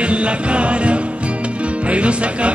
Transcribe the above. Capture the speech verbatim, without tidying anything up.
En la cara, airosa.